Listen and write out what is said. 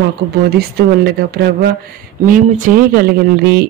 మాకు బోధిస్తూ ఉండగా ప్రభా, మేము చేయగలిగినది.